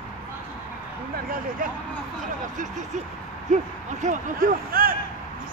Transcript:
Bunlar gel gel. Sür sür sür. Sür. Arkaya bak, arkaya bak.